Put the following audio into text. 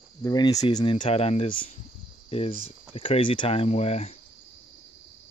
The rainy season in Thailand is a crazy time where